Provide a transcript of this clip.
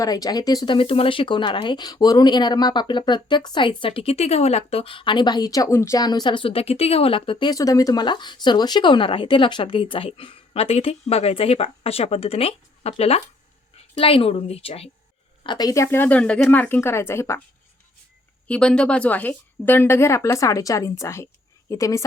करायचे आहे ते सुद्धा मी तुम्हाला शिकवणार आहे. वरून येणारं माप आपल्याला प्रत्येक साईजसाठी किती घ्यावं लागतं आणि बाहीच्या उंचानुसार सुद्धा किती घ्यावं लागतं ते सुद्धा मी तुम्हाला सर्व शिकवणार आहे, ते लक्षात घ्यायचं आहे. आता इथे बघायचं आहे, पहा अशा पद्धतीने आपल्याला लाईन ओढून घ्यायची आहे. आता इथे आपल्याला दंडघेर मार्किंग करायचं आहे. पहा ही बंद बाजू आहे, दंडघेर आपला 4.5 इंच आहे. इथे मी